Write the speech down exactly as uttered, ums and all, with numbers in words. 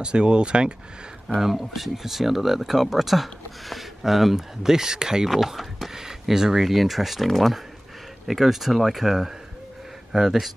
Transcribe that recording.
That's the oil tank. Um, obviously you can see under there the carburettor. Um, this cable is a really interesting one. It goes to like a uh, this.